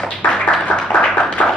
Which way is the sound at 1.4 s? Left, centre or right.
Left.